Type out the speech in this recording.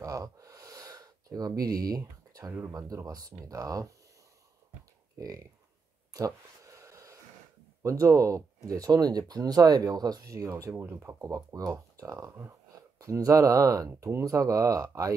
자, 제가 미리 자료를 만들어 봤습니다. 오케이. 자, 먼저 이제 저는 이제 분사의 명사 수식이라고 제목을 좀 바꿔봤고요. 자, 분사란 동사가